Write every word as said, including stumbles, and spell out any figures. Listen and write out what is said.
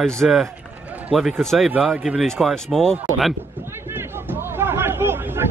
Uh, Levy could save that, given he's quite small. Come on then.